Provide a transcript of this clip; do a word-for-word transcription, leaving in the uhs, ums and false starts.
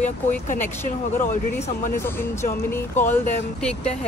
या कोई कनेक्शन हो, अगर already someone is in Germany, call them, take the.